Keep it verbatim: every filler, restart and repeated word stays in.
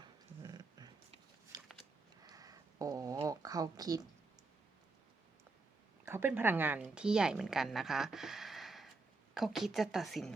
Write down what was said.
อืม โอ้เขาคิด เขาเป็นพลังงานที่ใหญ่เหมือนกันนะคะ เขาคิดจะตัดสิน